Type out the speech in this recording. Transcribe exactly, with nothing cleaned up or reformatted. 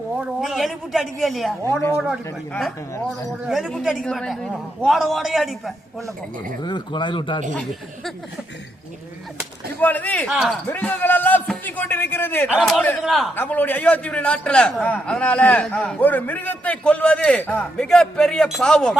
நீ எலிப்புட்டு அடிப்பியா இல்லையா? ஓட ஓட அடிப்பேன். ஓட ஓட. எலிப்புட்டு அடிக்க மாட்டேன், ஓட ஓடையே அடிப்பேன். உள்ள போ. குழாயில் விட்டு ஆட்டிருக்கு. இப்பொழுது மிருகங்கள் எல்லாம் சுத்தி கொண்டிருக்கிறது அதான் போட்டுங்களா? நம்மளுடைய அயோத்தியுடைய நாட்டுல. அதனால ஒரு மிருகத்தை கொல்வது மிக பெரிய பாவம்.